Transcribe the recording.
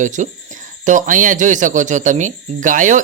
છું. તો અહીંયા જોઈ શકો છો તમે, ગાયો.